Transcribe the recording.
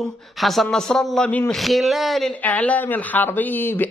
حسن نصر الله من خلال الإعلام الحربي.